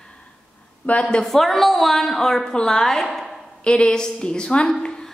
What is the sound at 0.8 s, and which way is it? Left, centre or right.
Speech, left.